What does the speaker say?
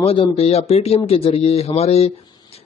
Amazon पे या Paytm के जरिए हमारे।